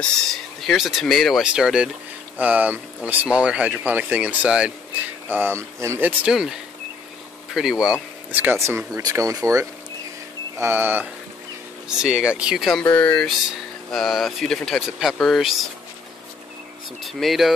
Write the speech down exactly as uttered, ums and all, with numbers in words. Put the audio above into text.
Here's a tomato I started um, on a smaller hydroponic thing inside, um, and it's doing pretty well. It's got some roots going for it. Uh, see, I got cucumbers, uh, a few different types of peppers, some tomatoes.